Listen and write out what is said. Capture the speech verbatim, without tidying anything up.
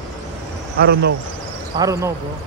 I don't know. I don't know, bro.